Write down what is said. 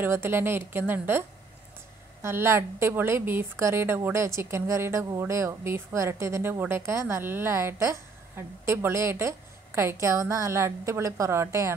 പരുവത്തിൽ തന്നെ ഇരിക്കുന്നുണ്ട്. നല്ല അടിപൊളി ബീഫ് കറിയുടെ കൂടെയോ ചിക്കൻ കറിയുടെ കൂടെയോ ബീഫ് വരട്ടിയതിന്റെ കൂടെയൊക്കെ നല്ലതായിട്ട് അടിപൊളിയായിട്ട് കഴിക്കാവുന്ന നല്ല അടിപൊളി പൊറോട്ടയാണ്.